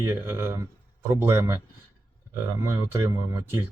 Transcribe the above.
Проблеми ми отримуємо тільки.